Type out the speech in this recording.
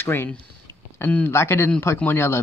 Screen. And like I did in Pokemon Yellow.